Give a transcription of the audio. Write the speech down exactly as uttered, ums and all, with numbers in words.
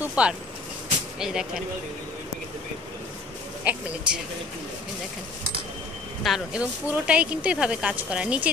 Super. এই দেখেন, এক মিনিট, এই দেখেন দারুণ, এবং পুরোটাই কিন্তু এভাবে কাজ করা, নিচে।